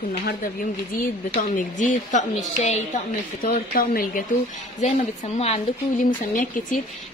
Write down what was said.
النهارده بيوم جديد، بطقم جديد، طقم الشاي، طقم الفطار، طقم الجاتوه، زي ما بتسموه عندكم، ليه مسميات كتير.